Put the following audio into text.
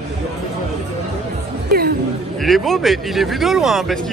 Il est beau, mais il est vu de loin parce qu'il